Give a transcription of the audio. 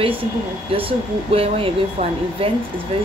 Very simple. Your soup when you're going for an event is very.